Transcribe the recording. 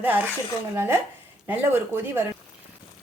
அரைச்சிருக்கோங்கனால நல்ல ஒரு கொதி வரணும்.